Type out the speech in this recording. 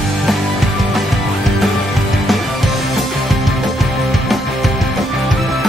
(no speech)